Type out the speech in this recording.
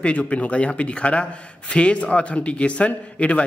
Page open होगा। यहाँ पे दिखा रहा फेस ऑथेंटिकेशन।